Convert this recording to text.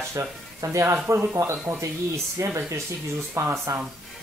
Là. Ça me dérange pas de jouer contre Ye et Slim parce que je sais qu'ils jouent pas ensemble.